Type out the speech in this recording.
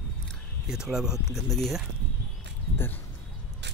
ये थोड़ा बहुत गंदगी है इधर।